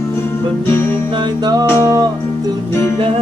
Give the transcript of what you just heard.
မမြင်နိုင်တော့သူနေလ